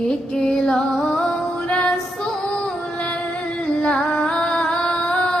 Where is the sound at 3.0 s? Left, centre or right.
Left.